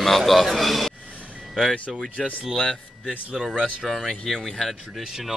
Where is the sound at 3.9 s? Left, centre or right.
Centre.